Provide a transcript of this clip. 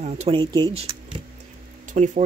28 gauge, 24